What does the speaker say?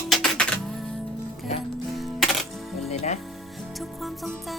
ต่างกัน คนเลยนะ ทุกความทรงจ